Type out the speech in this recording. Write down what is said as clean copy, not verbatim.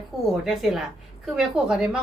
ครูจั่งซี้ล่ะ คือแม่ครูก็ได้มา